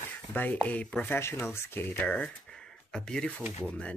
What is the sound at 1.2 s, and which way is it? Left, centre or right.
Speech, left.